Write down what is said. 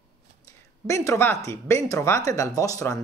Bentrovati, bentrovate dal vostro Andrea.